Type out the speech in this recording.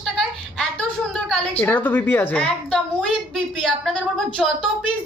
টাকায় এত সুন্দর কালেকশন। এটারও তো বিপি আছে। একদম উইথ বিপি। আপনাদের বলবো যত পিস।